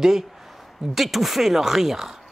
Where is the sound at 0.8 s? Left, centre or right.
Centre.